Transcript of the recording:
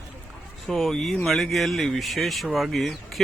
So ಈ ಮಳಿಗೆಯಲ್ಲಿ ವಿಶೇಷವಾಗಿ.